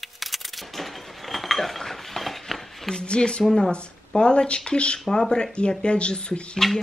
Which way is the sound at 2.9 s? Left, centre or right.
Left.